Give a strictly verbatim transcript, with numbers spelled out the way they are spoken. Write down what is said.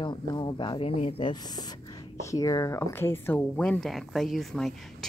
Don't know about any of this here. Okay, so Windex. I use my